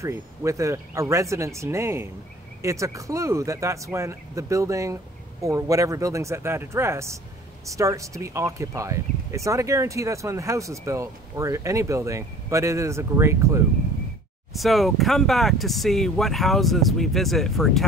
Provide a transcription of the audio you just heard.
With a resident's name, it's a clue that that's when the building or whatever building's at that address starts to be occupied. It's not a guarantee that's when the house is built or any building, but it is a great clue. So come back to see what houses we visit for